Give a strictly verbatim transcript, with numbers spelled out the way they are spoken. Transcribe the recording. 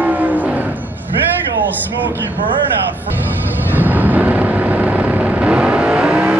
Big old smoky burnout.